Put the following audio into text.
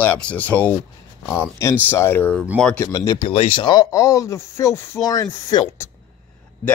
This whole insider market manipulation, all the filth, flooring filth.